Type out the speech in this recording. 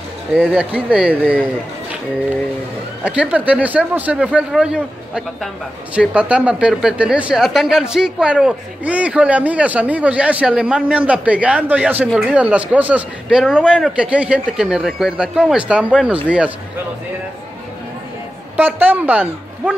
De aquí ¿a quién pertenecemos? Se me fue el rollo. Patamba. Sí, Patamban, pero pertenece a Tangancícuaro. Híjole, amigas, amigos, ya ese alemán me anda pegando, ya se me olvidan las cosas, pero lo bueno que aquí hay gente que me recuerda. ¿Cómo están? Buenos días. Buenos días. Patamban.